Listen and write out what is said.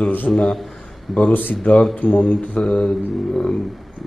Drużyna Borussii Dortmund.